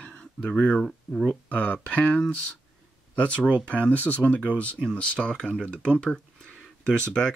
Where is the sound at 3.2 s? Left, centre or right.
Left.